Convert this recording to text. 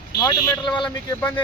Smart మీటర్ల వల్ల మీకు ఇబ్బంది.